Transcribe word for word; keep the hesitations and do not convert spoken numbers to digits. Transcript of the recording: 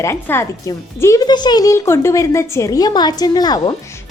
സാധിക്കും. ജീവിതശൈലിയിൽ കൊണ്ടുവരുന്ന ചെറിയ മാറ്റങ്ങളാവും.